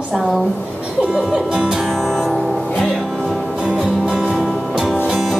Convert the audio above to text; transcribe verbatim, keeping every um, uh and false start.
Song.